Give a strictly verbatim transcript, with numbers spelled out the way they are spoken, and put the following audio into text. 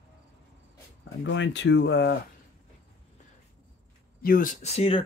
I'm going to uh, use cedar.